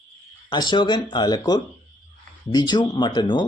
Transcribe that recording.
Ashokan Alakode, Biju Mattannur.